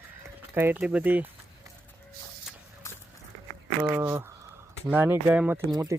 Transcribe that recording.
કાંઈ એટલી બધી નાની ગાયમાંથી મોટી.